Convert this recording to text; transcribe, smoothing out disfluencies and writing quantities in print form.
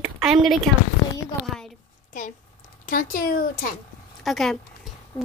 I'm gonna count, so you go hide. Okay. Count to 10. Okay.